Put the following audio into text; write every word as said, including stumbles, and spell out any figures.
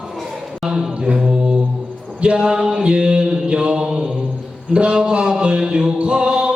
อยู่ ยังยืนยง เราก็เหมือนอยู่คง